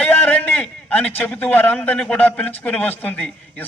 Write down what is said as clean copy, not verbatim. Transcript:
అయ్యా రండి అని చెబుతూ వారందరినీ కూడా పిలుచుకుని వస్తుంది.